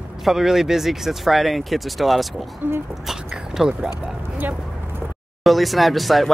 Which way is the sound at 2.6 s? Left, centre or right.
Right.